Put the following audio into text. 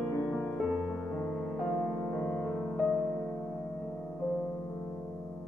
(no speech)